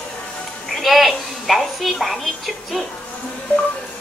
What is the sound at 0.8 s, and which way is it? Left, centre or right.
A woman's voice, centre.